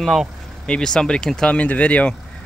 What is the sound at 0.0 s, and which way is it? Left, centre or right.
Speech, centre.